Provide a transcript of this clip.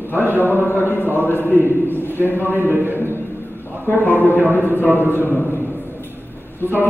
Հայ ժամանակակից արվեստի կենդանի լեգենդ Հակոբ Հակոբյանի ցուցադրությունը։